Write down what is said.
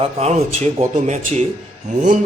তার কারণ হচ্ছে গত ম্যাচে মোহন।